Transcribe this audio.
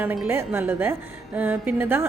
ആണെങ്കിൽ നല്ലത്. പിന്നെ ഇതാ.